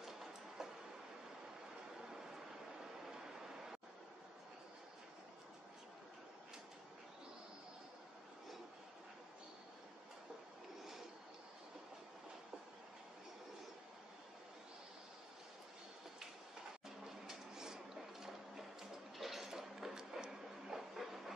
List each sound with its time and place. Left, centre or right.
0.0 s train: centre
17.0 s a sound: centre
18.2 s music: centre